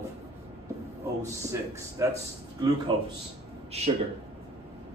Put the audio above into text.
1206. That's glucose, sugar.